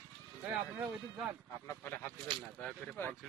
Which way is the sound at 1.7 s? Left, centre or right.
Left.